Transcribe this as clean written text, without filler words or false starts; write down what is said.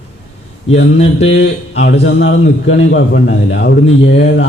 എന്നിട്ട് അവിടെ ചെന്നാൽ നിൽക്കുകയാണെങ്കിൽ കുഴപ്പമുണ്ടായിരുന്നില്ല. അവിടുന്ന് 7